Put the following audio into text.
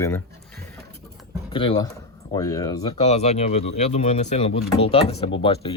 Крила. Ой, зеркала заднього виду. Я думаю, не сильно будуть болтатися, бо бачите,